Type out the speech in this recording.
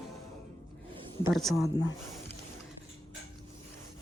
Bardzo ładna.